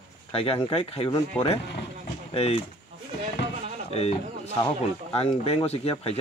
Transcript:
Khaikha hwnkhe khaimani pore ei sahophun ang bank o se kiya phaijak.